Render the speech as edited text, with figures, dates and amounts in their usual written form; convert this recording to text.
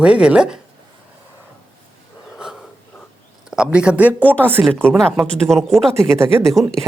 হয়ে গেলে আপনি এখান থেকে কোটা সিলেক্ট করবেন। আপনার যদি কোনো কোটা থেকে থাকে, দেখুন।